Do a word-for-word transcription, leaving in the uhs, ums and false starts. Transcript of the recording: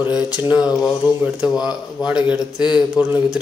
ஒரு சின்ன ரூம் எடுத்து வா வாடகை எடுத்து பொருளை விற்றுட்டு.